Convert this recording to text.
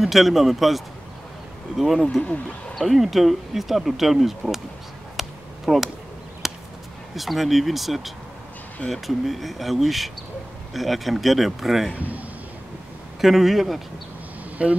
Tell him I'm a pastor, the one of the Uber. I didn't even tell. He started to tell me his problems. Problem. This man even said to me, "I wish I can get a prayer." Can you hear that? And